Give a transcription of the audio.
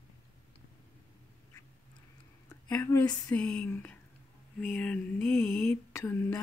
Everything we need to know.